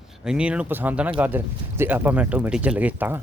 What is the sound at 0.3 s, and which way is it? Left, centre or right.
Speech, centre.